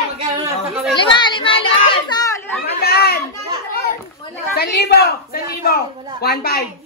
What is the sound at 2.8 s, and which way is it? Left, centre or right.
Children playing, left.